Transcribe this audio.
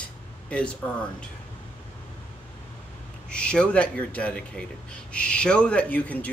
Is earned. Show that you're dedicated. Show that you can do.